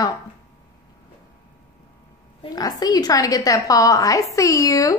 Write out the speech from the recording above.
I see you trying to get that paw. I see you.